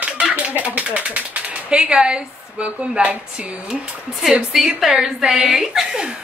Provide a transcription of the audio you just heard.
Hey guys, welcome back to Tipsy Thursday.